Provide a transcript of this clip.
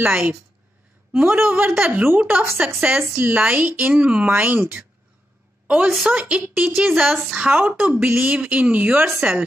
Life. Moreover, the root of success lie in mind. Also, it teaches us how to believe in yourself.